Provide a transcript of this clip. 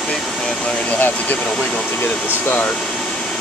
Vapor handler, and you'll have to give it a wiggle to get it to start.